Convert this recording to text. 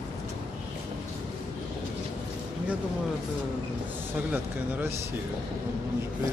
Ну, я думаю, это с оглядкой на Россию. Он же